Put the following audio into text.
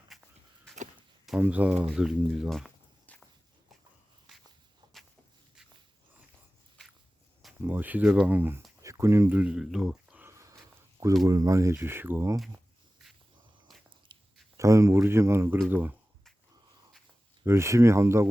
감사드립니다. 뭐 시대방 식구님들도 구독을 많이 해주시고, 잘 모르지만 그래도 열심히 한다고.